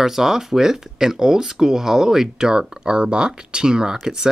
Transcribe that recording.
Starts off with an old school holo, a Dark Arbok Team Rocket set.